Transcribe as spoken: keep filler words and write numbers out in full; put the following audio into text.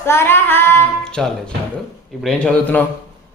వరః. చాలే చాలు. ఇప్పుడు ఏం చదువుతున్నావు?